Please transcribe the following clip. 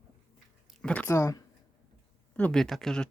Bardzo lubię takie rzeczy.